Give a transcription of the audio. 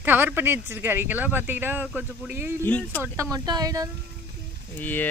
Cover பண்ணி வச்சிருக்காரு. இங்கெல்லாம் பாத்தீங்கன்னா கொஞ்சம் முடியே இல்ல, சொட்டை மட்டும் ஆயிடாது.